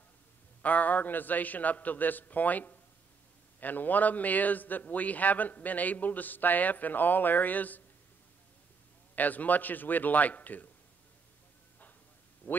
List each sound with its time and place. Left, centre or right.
0.6 s a man's voice: left
9.1 s a man's voice: left
12.4 s a man's voice: left